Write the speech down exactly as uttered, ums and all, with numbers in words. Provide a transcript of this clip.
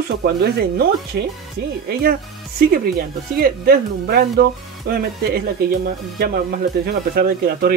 Cuando es de noche, ¿sí? Ella sigue brillando, sigue deslumbrando. Obviamente es la que llama, llama más la atención, a pesar de que la Torre